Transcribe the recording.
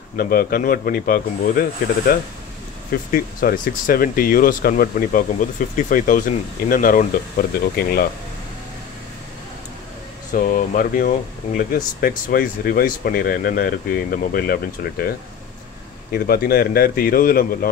நம்ம கன்வெர்ட் பண்ணி பார்க்கும்போது கிட்டத்தட்ட 670 euros convert பண்ணி பார்க்கும்போது 55,000 in and around வருது, ஓகேங்களா? ஸோ மறுபடியும் உங்களுக்கு specs wise revise பண்ணிடுறேன் என்னென்ன இருக்குது இந்த மொபைலில் அப்படின்னு சொல்லிட்டு. இது பார்த்தீங்கன்னா 2020இல்.